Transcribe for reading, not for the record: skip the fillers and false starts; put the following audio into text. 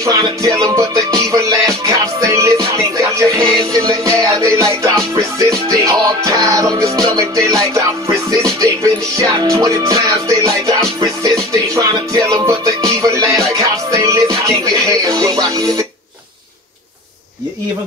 Trying to tell them, but the evil ass cops ain't listening. Got your hands in the air, they like stop resisting. Hog tied on your stomach, they like stop resisting. Been shot 20 times, they like stop resisting. Trying to tell them, but the evil ass cops ain't listening. Keep your hands where I can see. You even